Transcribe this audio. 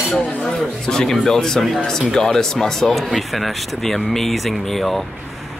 So she can build some goddess muscle. We finished the amazing meal.